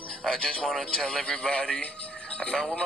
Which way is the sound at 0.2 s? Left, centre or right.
Centre.